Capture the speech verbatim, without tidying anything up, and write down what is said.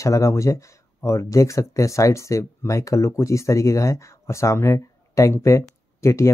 अच्छा लगा मुझे। और देख सकते हैं साइड से बाइक का लुक कुछ इस तरीके का है और सामने टैंक पे के टी एम।